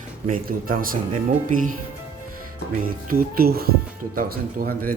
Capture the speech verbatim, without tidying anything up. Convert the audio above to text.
May two thousand M O P, may twenty-two, two thousand two hundred.